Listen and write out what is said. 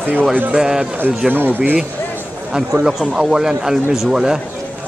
والباب الجنوبي. أنقل لكم أولا المزولة.